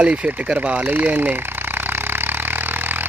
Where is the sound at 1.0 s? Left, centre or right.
Right.